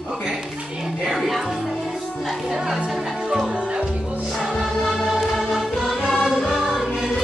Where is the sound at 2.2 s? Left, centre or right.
Centre.